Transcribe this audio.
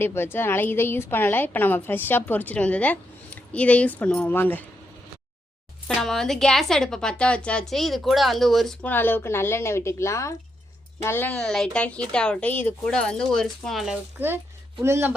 போச்சு, அதனால் இதை யூஸ் பண்ணலை. இப்போ நம்ம ஃப்ரெஷ்ஷாக பொரிச்சிட்டு வந்ததை இதை யூஸ் பண்ணுவோம் வாங்க. இப்போ நம்ம வந்து கேஸ் அடுப்பை பற்ற வச்சாச்சு. இது கூட வந்து ஒரு ஸ்பூன் அளவுக்கு நல்லெண்ணெய் விட்டுக்கலாம். நல்லெண்ணெய் லைட்டாக ஹீட் ஆகட்டும். இது கூட வந்து ஒரு ஸ்பூன் அளவுக்கு உளுந்தம்.